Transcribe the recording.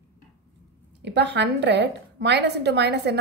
இப்போ 100 minus into minus என்ன?